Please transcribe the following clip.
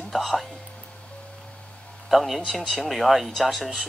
的含义。当年轻情侣爱意加深时。